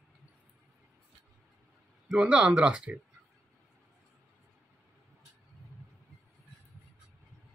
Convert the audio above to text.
இது வந்து ஆந்திரா ஸ்டைல்.